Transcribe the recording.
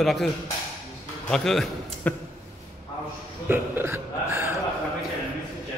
Rakı. Rakı.